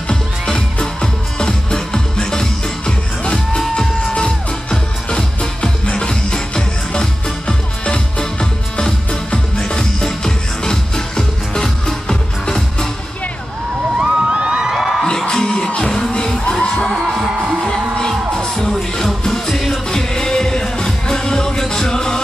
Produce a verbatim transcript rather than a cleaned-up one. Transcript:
내 귀에 캔디 캔디 소리로 부드럽게 날 녹여줘.